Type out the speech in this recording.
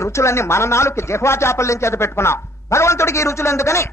రుచులన్నీ మన నాలుగు జిహ్వా చేపల చేత పెట్టుకున్నాం. భగవంతుడికి ఈ రుచులు ఎందుకని?